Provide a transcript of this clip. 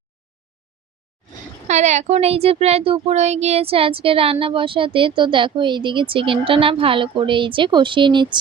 আর এখন এই যে প্রায় দুপুর হয়ে গিয়েছে আজকে রান্না বসাতে। তো দেখো এইদিকে চিকেনটা না ভালো করে এই যে কষিয়ে নিচ্ছি।